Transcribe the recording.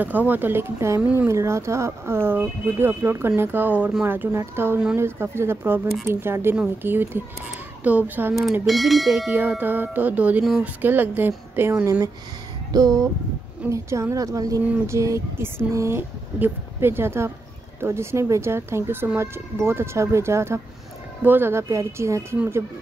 रखा हुआ था, लेकिन टाइम ही नहीं मिल रहा था वीडियो अपलोड करने का। और हमारा जो नेट था उन्होंने काफ़ी ज़्यादा प्रॉब्लम 3-4 दिन हो की हुई थी, तो साथ में हमने बिल भी नहीं पे किया था, तो 2 दिन उसके लग गए पे होने में। तो चांद रात वाले दिन मुझे किसने गिफ्ट भेजा था, तो जिसने भेजा thank you so much, बहुत अच्छा भेजा था, बहुत ज़्यादा प्यारी चीज़ें थी मुझे।